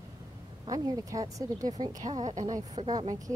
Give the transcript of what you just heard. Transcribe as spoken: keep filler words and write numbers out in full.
I'm here to cat sit a different cat, and I forgot my key.